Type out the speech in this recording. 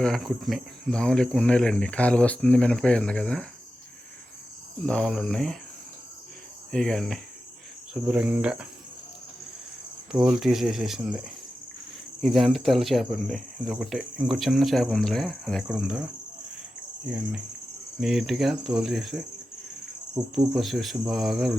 కుట్టినాయి. దోమలు ఎక్కువ ఉన్నాయిలేండి, కాలు వస్తుంది, మినపకాయ ఉంది కదా, దోమలు ఉన్నాయి. ఇక శుభ్రంగా తోలు తీసేసేసింది. ఇది అంటే తెల్ల చేప అండి, ఇది ఒకటే. ఇంకో చిన్న చేప ఉందిలే, అది ఎక్కడుందో. ఇవన్నీ నీట్గా తోలు చేసి ఉప్పు పసుపు వేసి బాగా.